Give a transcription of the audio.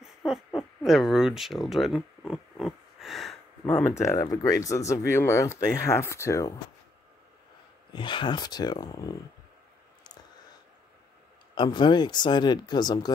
They're rude children. Mom and Dad have a great sense of humor. They have to. They have to. I'm very excited because I'm going